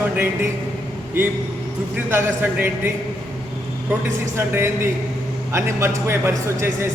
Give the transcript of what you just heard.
అంటే ఏంటి, ఈ 15th August అంటే ఏంటి, 26 అంటే ఏంది అన్నీ మర్చిపోయే పరిస్థితి వచ్చేసేసి.